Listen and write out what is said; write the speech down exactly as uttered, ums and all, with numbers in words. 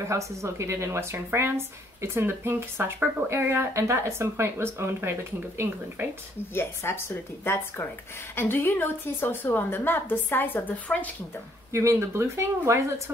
House is located in western France. It's in the pink slash purple area, and that at some point was owned by the King of England, right? Yes, absolutely. That's correct. And do you notice also on the map the size of the French kingdom? You mean the blue thing? Why is it so